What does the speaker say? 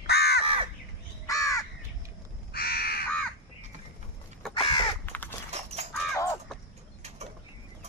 (no speech)